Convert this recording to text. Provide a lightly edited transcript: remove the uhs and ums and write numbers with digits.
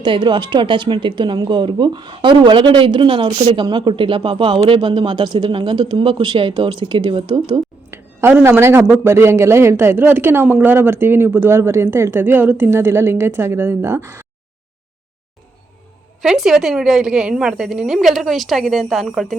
ಇದ್ರು. ಅಷ್ಟು ಅಟ್ಯಾಚ್ಮೆಂಟ್ ಇತ್ತು ನಮಗೂ ಅವ್ರಿಗೂ. ಅವರು ಒಳಗಡೆ ಇದ್ದರು, ನಾನು ಅವ್ರ ಕಡೆ ಗಮನ ಕೊಟ್ಟಿಲ್ಲ. ಪಾಪ ಅವರೇ ಬಂದು ಮಾತಾಡ್ಸಿದ್ರು. ನಂಗಂತೂ ತುಂಬ ಖುಷಿ ಆಯಿತು ಅವ್ರು ಸಿಕ್ಕಿದ್ದು ಇವತ್ತು. ಅವರು ನಮ್ಮ ಮನೆಗೆ ಹಬ್ಬಕ್ಕೆ ಬರ್ರಿ ಹಂಗೆಲ್ಲ ಹೇಳ್ತಾ ಇದ್ರು. ಅದಕ್ಕೆ ನಾವು ಮಂಗಳವಾರ ಬರ್ತೀವಿ, ನೀವು ಬುಧವಾರ ಬರ್ರಿ ಅಂತ ಹೇಳ್ತಾ ಇದ್ವಿ. ಅವರು ತಿನ್ನೋದಿಲ್ಲ ಲಿಂಗಾಯತ್ಸ್ ಆಗಿರೋದ್ರಿಂದ. ಫ್ರೆಂಡ್ಸ್, ಇವತ್ತಿನ ವಿಡಿಯೋ ಇಲ್ಲಿಗೆ ಎಂಡ್ ಮಾಡ್ತಾ ಇದ್ದೀನಿ. ನಿಮ್ಗೆಲ್ರಿಗೂ ಇಷ್ಟ ಆಗಿದೆ ಅಂತ ಅನ್ಕೊಳ್ತೀನಿ.